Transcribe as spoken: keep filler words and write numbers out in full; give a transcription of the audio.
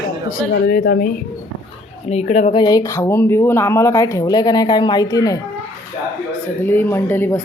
कसे झालेले आहेत आम्ही. आणि इकडे बघा, याही खाऊन बिवून आम्हाला काय ठेवलं आहे का नाही काय माहिती नाही. सगळी मंडळी बस.